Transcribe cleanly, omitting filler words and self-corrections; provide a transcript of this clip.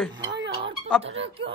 हाँ यार, पता नहीं क्या।